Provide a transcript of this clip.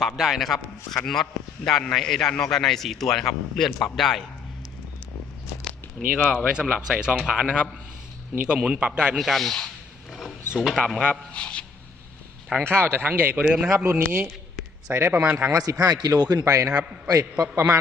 ปรับได้นะครับ คันน็อตด้านในไอ้ด้านนอกด้านใน4ตัวนะครับ เลื่อนปรับได้ อันนี้ก็ไว้สำหรับใส่ซองผานนะครับ นี้ก็หมุนปรับได้เหมือนกัน สูงต่ำครับ ถังข้าวจะถังใหญ่กว่าเดิมนะครับ รุ่นนี้ใส่ได้ประมาณถังละ15กิโลขึ้นไปนะครับเอ้ยประมาณ